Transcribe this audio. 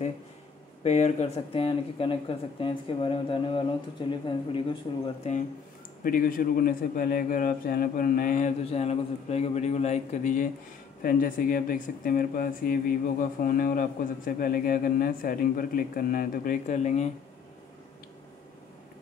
Pair कर सकते हैं, यानी कि कनेक्ट कर सकते हैं, इसके बारे में बताने वाला हूँ। तो चलिए फ्रेंड्स, वीडियो को शुरू करते हैं। वीडियो को शुरू करने से पहले अगर आप चैनल पर नए हैं तो चैनल को सब्सक्राइब कर वीडियो को लाइक कर दीजिए। फ्रेंड्स, जैसे कि आप देख सकते हैं मेरे पास ये वीवो का फ़ोन है और आपको सबसे पहले क्या करना है, सेटिंग पर क्लिक करना है। तो क्लिक कर लेंगे।